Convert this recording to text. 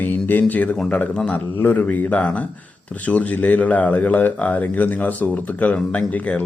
Maintain ചെയ്ത് കൊണ്ടുനടക്കുന്ന നല്ലൊരു വീടാണ്. തൃശ്ശൂർ ജില്ലയിലുള്ള ആളുകൾ ആരെങ്കിലും നിങ്ങളെ സുഹൃത്തുക്കൾ ഉണ്ടെങ്കിൽ കേരള.